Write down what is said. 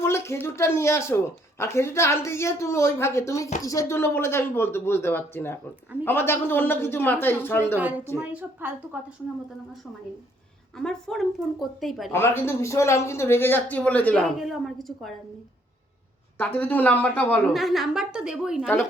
বললে খেজুরটা নিয়ে আসো, আর খেজুরটা আনতে গিয়ে তুমি ওই ভাগে, তুমি কিসের জন্য বলেছো আমি বুঝতে পারছি না এখন। আমার তো এখন অন্য কিছু মাথায় সন্দেহ হচ্ছে। তোমার এইসব ফালতু কথা শোনার মতন আমার সময় নেই। আমার ফোন ফোন করতেই পারি। আমার কিন্তু ভীষণ, আমি কিন্তু রেগে যাচ্ছি বলে দিলাম। গেলেও আমার কিছু করার নেই। তাড়াতাড়ি তুমি নাম্বারটা বলো। না, নাম্বার তো দেবোই না। তাহলে।